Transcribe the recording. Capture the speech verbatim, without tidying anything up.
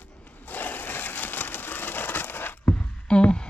Mm.